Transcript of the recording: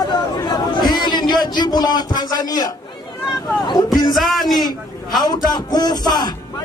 Hili ndio jibu la Watanzania. Upinzani hautakufa.